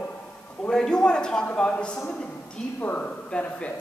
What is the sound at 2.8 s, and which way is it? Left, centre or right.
Speech, left.